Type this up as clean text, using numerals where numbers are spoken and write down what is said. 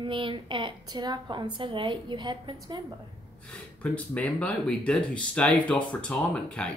And then at Te Rapa on Saturday, you had Prince Mambo. Prince Mambo, we did, who staved off retirement, Kate.